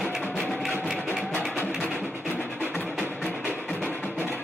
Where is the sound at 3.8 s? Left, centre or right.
Left.